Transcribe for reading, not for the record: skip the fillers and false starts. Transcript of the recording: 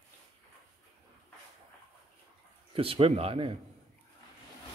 Could swim that, innit?